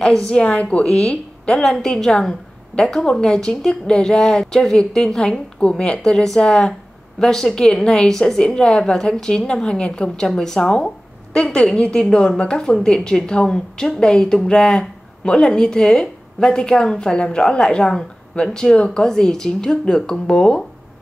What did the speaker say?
AGI của Ý đã loan tin rằng đã có một ngày chính thức đề ra cho việc tuyên thánh của mẹ Teresa và sự kiện này sẽ diễn ra vào tháng 9 năm 2016. Tương tự như tin đồn mà các phương tiện truyền thông trước đây tung ra, mỗi lần như thế, Vatican phải làm rõ lại rằng vẫn chưa có gì chính thức được công bố.